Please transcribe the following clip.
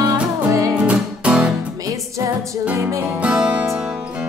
Away, misjudged your limit.